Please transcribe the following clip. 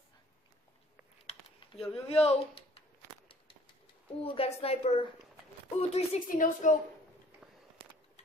Yo, yo, yo. Ooh, got a sniper. Ooh, 360 no scope.